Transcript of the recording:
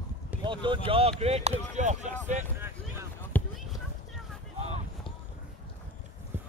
Well done, Josh. Great touch, Josh. That's it.